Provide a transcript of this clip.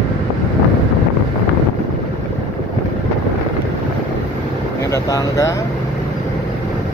Ini ada tangga.